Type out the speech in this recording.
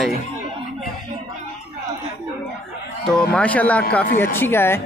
तो माशाल्लाह काफ़ी अच्छी गाय है।